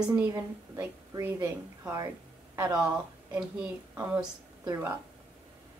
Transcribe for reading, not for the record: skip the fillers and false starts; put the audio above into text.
Wasn't even like breathing hard at all, and he almost threw up.